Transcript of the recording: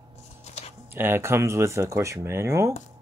Comes with, of course, your manual.